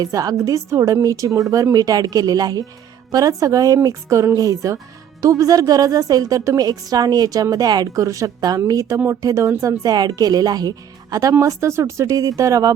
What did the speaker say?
अगदीच थोडं मी चिमूटभर मीठ ॲड केलेलं आहे. परत सगळं हे मिक्स करून घ्यायचं. तूप जर गरज असेल तर तुम्ही एक्स्ट्रा आणि याच्यामध्ये ॲड करू शकता. मी इथं मोठे 2 चमचे ॲड केलेलं आहे. आता मस्त सुटसुटीत इथं रवा.